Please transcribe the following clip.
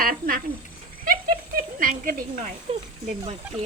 นั่ง นั่งก็เด็กหน่อย เล่นบักเก